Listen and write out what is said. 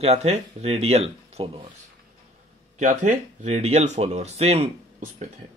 क्या थे? Radial followers. क्या थे? Radial followers, same उस पे थे।